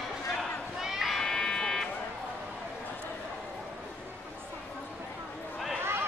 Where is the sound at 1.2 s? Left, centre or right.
Centre.